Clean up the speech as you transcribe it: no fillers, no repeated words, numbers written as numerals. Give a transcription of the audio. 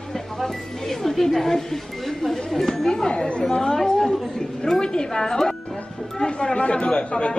Ruudi vä? Ikka tuleb, sa pead.